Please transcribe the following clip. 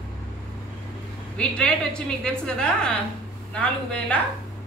వీటి రేట్ వచ్చి మీకు తెలుసు కదా, 4000.